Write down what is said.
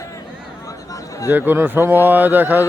যে কোনো সময় দেখা।